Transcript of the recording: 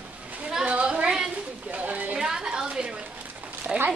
You're not, Bryn. You're not in the elevator with us. Hi.